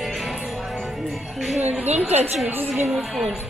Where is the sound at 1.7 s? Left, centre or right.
Right.